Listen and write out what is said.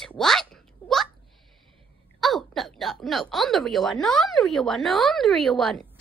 What? What? Oh, no, no, no, I'm the real one. No, I'm the real one. No, I'm the real one.